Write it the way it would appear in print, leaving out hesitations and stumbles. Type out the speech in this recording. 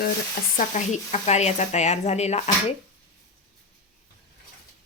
तर असा काही आकार याचा तयार झालेला आहे.